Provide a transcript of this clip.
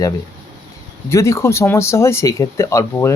যাবে। যদি খুব সমস্যা হয় সেই ক্ষেত্রে অল্প পরিমাণে।